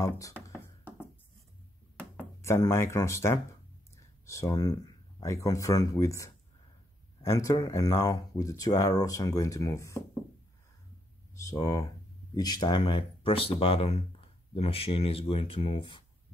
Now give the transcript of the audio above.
About 10 micron step. So I confirmed with enter, and now with the two arrows I'm going to move. So each time I press the button, the machine is going to move.